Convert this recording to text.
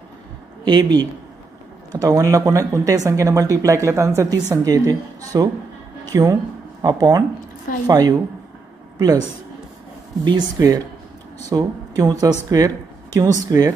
A B. आता वनला कोणत्याही संख्येने मल्टिप्लाय केलं तर आन्सर तीच संख्या येते. So q upon five plus b square, so क्यूचा square Q square.